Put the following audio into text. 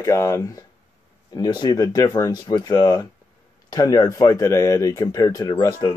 On, and you'll see the difference with the 10-yard fight that I added compared to the rest of